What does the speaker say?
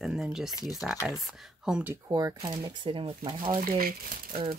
And then just use that as home decor, kind of mix it in with my holiday herb.